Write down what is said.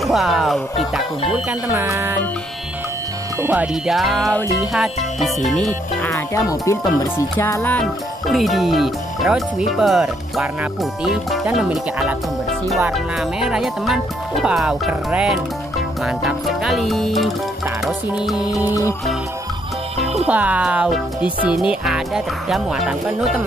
Wow, kita kumpulkan teman. Wadidaw, lihat di sini ada mobil pembersih jalan. Widih, road sweeper warna putih dan memiliki alat pembersih warna merah ya teman. Wow, keren. Mantap sekali. Taruh sini. Wow, di sini ada truk muatan penuh teman.